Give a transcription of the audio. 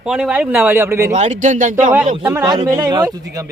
પાણી વાળ્યું કે ના વાળ્યું આપણે બેની? વાડી જ જન. તો હવે તમને આજ મેલા એમ હોય?